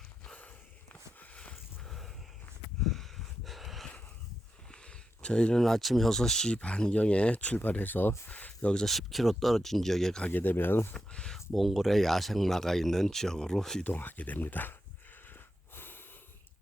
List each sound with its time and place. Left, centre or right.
1.4 s a sound: centre
1.9 s a sound: centre
4.7 s a sound: centre
5.6 s speech: centre
6.5 s speech: left
8.7 s speech: centre
10.2 s speech: left
10.9 s speech: centre
11.3 s speech: centre
13.8 s speech: left
15.3 s snort: left